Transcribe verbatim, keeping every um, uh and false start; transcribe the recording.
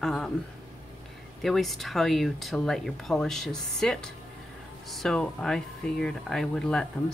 Um, they always tell you to let your polishes sit, so I figured I would let them